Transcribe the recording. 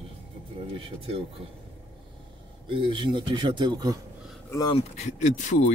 Poprawię światełko. Znaczy światełko, lampki, tfu.